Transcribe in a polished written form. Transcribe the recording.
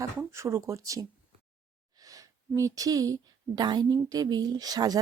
থাকুন, শুরু করছি। মিঠি ডাইনিং টেবিল সাজা।